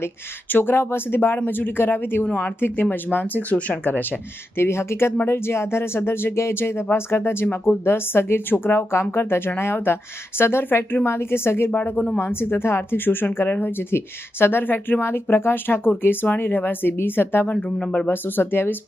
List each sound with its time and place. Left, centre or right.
0.0 s speech: left
2.2 s speech: left
4.5 s speech: left
11.7 s speech: left
12.2 s speech: left
17.5 s speech: left
18.1 s speech: left